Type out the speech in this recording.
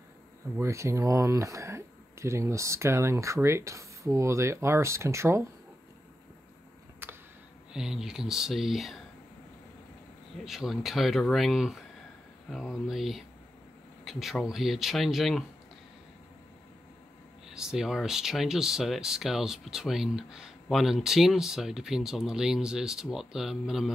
I'm working on getting the scaling correct for the iris control, and you can see the actual encoder ring on the control here changing as the iris changes, so that scales between 1 and 10, so it depends on the lens as to what the minimum.